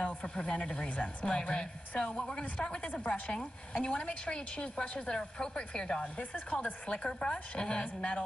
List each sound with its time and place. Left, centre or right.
0.4 s a woman's voice: left
2.8 s a woman's voice: left